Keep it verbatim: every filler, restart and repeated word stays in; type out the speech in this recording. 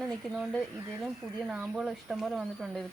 നിൽക്കുന്നതുകൊണ്ട് ഇതിലും പുതിയ നാമ്പുകൾ ഇഷ്ടംപോലെ വന്നിട്ടുണ്ട്.